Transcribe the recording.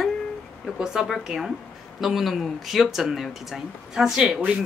이거 써볼게요. 너무너무 귀엽지 않나요, 디자인? 사실 우리